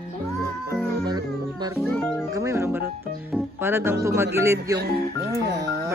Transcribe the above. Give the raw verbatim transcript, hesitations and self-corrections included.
Bar- barko. Gamay man ang baroto. Para daw tumagilid yung